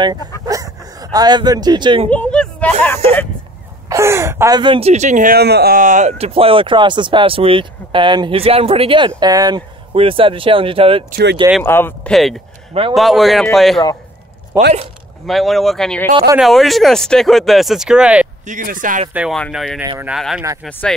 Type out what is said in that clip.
I have been teaching. What was that? I've been teaching him to play lacrosse this past week, and he's gotten pretty good. And we decided to challenge each other to a game of pig. But we're gonna play. What? Might want to work on your intro. Oh no, we're just gonna stick with this. It's great. You can decide if they want to know your name or not. I'm not gonna say